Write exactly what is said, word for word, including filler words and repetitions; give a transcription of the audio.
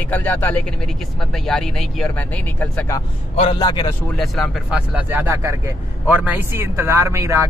निकल जाता, लेकिन मेरी किस्मत ने यारी नहीं की और मैं नहीं निकल सका। और अल्लाह के रसूल अलैहिस्सलाम फिर फासला ज़्यादा कर गए और मैं इसी इंतज़ार में ही रहा।